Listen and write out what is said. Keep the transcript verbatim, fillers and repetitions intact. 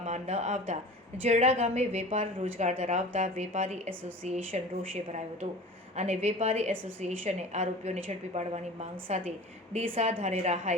ન આવતા જેરડા ગામે વેપાર રોજગાર ધરાવતા વેપારી એસોસિએશન રોષે ભરાયું હતું અને વેપારી એસોસિએશને આરોપીઓને ઝડપી પાડવાની માંગ સાથે ડીસા ધાનેરા હાઈ.